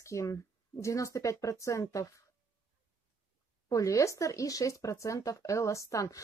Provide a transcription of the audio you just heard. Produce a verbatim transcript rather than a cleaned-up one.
девяносто пять процентов полиэстер и шесть процентов эластан.